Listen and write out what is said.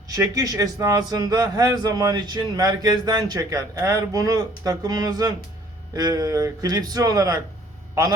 Çekiş esnasında her zaman için merkezden çeker. Eğer bunu takımınızın klipsi olarak ana